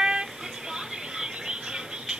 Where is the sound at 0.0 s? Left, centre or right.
Right.